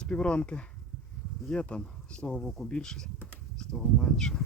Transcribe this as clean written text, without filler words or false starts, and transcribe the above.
Піврамки є там, з того боку більше, з того менше.